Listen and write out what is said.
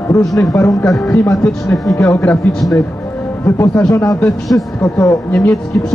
W różnych warunkach klimatycznych i geograficznych, wyposażona we wszystko, co niemiecki